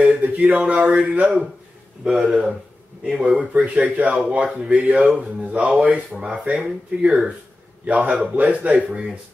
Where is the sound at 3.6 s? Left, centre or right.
Right.